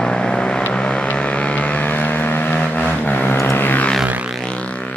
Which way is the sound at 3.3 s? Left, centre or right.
Left.